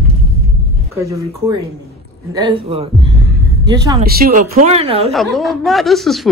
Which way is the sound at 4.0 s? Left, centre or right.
Right.